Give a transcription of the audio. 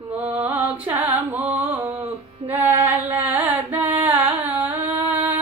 మోక్షము గలదా.